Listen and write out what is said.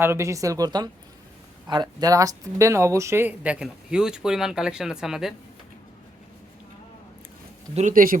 আরও বেশি সেল করতাম। আর যারা আসবেন অবশ্যই দেখেন, হিউজ পরিমাণ কালেকশন আছে আমাদের, দ্রুত এসে।